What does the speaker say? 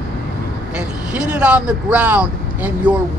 And hit it on the ground, and your